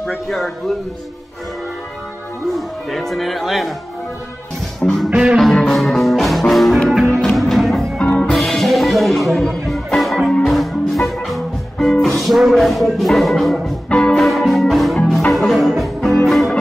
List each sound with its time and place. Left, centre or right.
0.0 s speech: centre
2.5 s speech: centre
4.7 s music: centre
5.1 s music: centre
5.4 s music: centre
8.0 s music: centre
8.3 s music: centre
13.8 s music: centre
14.1 s music: centre